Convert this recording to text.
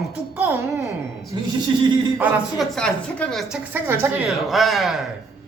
뚜껑. 아, 나 수가 생각을 착각해가지고. 아.